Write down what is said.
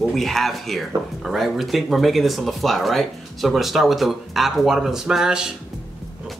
What we have here, all right? We're making this on the fly, all right? So we're gonna start with the apple watermelon smash.